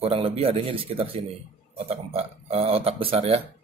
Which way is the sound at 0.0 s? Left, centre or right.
Right.